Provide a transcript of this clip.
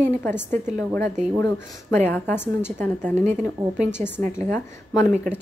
లేని పరిస్థితుల్లో కూడా దేవుడు మరి ఆకాశం నుంచి తన ధననిధిని ఓపెన్ చేసినట్లుగా మనం ఇక్కడ.